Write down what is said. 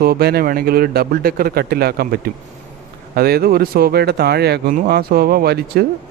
സോഫേനെ വേണമെങ്കിൽ ഒരു double decker കട്ടിലാക്കാൻ പറ്റും. അതായത് ഒരു സോഫയുടെ താഴെയാക്കുന്നു, ആ സോഫ വലിച്ച്.